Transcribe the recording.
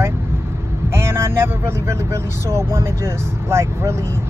And I never really, really, really saw a woman just like really